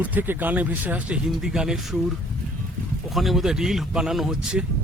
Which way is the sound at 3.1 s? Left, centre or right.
Centre.